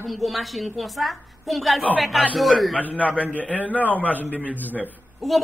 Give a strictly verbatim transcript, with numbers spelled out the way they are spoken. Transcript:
Pou m gon machin konsa, pou m pral fè kado l. Machin nan apèn gen en an, ou machin de mil diznèf. Ou.